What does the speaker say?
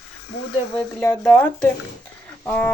Буде виглядати.